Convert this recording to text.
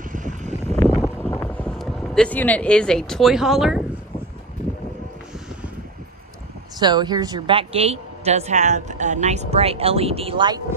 This unit is a toy hauler. So here's your back gate. Does have a nice bright LED light.